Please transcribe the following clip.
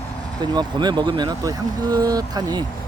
그렇지만 봄에 먹으면 또 향긋하니.